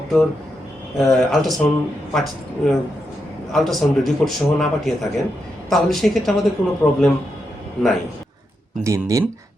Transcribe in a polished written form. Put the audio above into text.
Doctor আল্ট্রাসাউন্ডের report সহ না পাঠিয়ে থাকেন, তাহলে সেক্ষেত্রে আমাদের কোনো প্রবলেম নাই। দিন দিন।